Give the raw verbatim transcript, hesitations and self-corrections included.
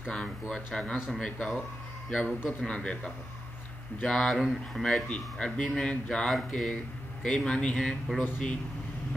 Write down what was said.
काम को अच्छा ना समझता हो या वक़्त ना देता हो। जारुन हमायती, अरबी में जार के कई मानी हैं, पड़ोसी।